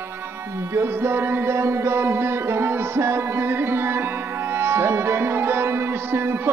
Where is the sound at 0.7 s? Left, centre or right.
Right.